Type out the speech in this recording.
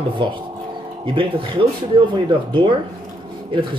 Vast. Je brengt het grootste deel van je dag door in het